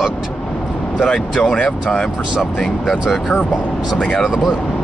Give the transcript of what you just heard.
that I don't have time for something that's a curveball, something out of the blue.